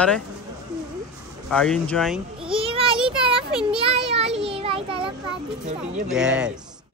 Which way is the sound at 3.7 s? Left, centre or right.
Centre.